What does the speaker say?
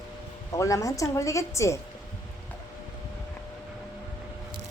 먹으려면 한참 걸리겠지?